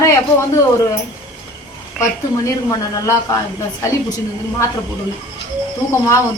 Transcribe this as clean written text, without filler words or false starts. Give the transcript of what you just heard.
எப்போ வந்து ஒரு 10 மணி இருக்குமா, நான் நல்லா சளி பிடிச்சிருந்து மாத்திரை போட்டுருந்தேன். தூக்கமாக.